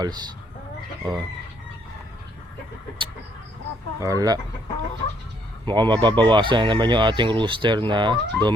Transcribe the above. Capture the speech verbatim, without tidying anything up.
Oh. Wala. Mukhang mababawasan na naman yung ating rooster na.